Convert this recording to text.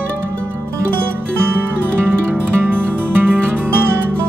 (no speech)